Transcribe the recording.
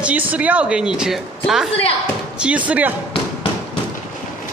鸡饲料给你吃。猪饲料。鸡饲料。